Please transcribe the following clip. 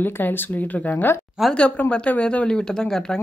கையில் சொல்லிக்கிட்டு இருக்காங்க. அதுக்கப்புறம் பார்த்தா வேதவழி விட்டு தான் காட்டுறாங்க.